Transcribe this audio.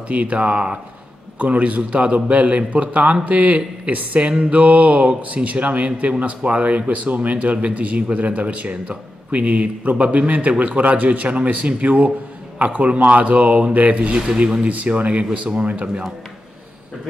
Partita con un risultato bello e importante, essendo sinceramente una squadra che in questo momento è al 25-30%. Quindi probabilmente quel coraggio che ci hanno messo in più ha colmato un deficit di condizione che in questo momento abbiamo.